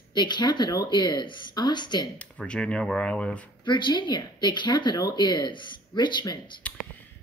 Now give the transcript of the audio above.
The capital is Austin. Virginia, where I live. Virginia. The capital is Richmond.